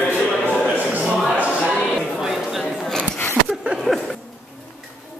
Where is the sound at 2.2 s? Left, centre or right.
Centre.